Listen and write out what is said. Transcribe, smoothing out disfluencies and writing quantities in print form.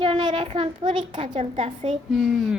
জনের এখন পরীক্ষা চলতেছে।